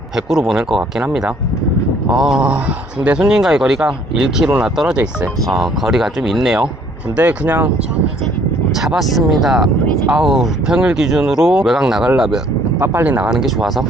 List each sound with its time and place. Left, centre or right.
0.2 s speech: centre
7.2 s speech: right
8.7 s speech: centre
12.8 s speech: right
13.1 s speech: centre